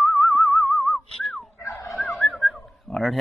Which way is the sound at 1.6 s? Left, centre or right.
Left.